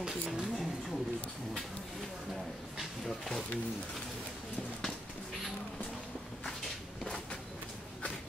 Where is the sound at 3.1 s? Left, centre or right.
Centre.